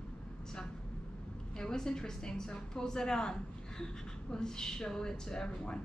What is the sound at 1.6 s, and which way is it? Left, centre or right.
A woman's voice, centre.